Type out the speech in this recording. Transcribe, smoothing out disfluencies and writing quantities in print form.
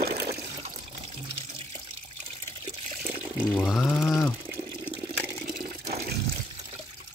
Wow.